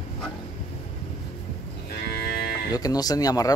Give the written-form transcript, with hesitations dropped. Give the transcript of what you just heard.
Yo que no sé ni amarrar.